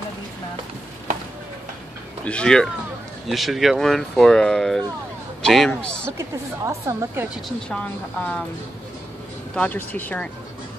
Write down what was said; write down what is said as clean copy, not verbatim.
You should get one for James. Oh, look at this, is awesome. Look at a Cheech and Chong Dodgers t-shirt.